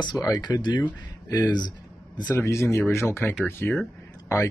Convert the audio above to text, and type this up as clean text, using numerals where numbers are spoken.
What I could do is, instead of using the original connector here, I